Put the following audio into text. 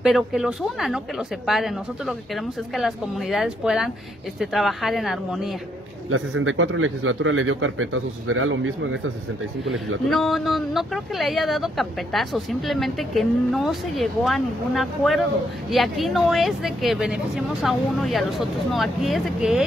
Pero que los una, no que los separe. Nosotros lo que queremos es que las comunidades puedan trabajar en armonía. La 64 legislatura le dio carpetazo, ¿sucederá lo mismo en esta 65 legislatura? No, no, no creo que le haya dado carpetazo, simplemente que no se llegó a ningún acuerdo. Y aquí no es de que beneficiemos a uno y a los otros no, aquí es de que